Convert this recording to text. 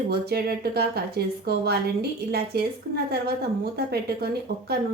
వచ్చేటట్టుగా చేసుకోవాలండి. ఇలా చేసుకున్న తర్వాత మూత పెట్టుకొని ఒక్క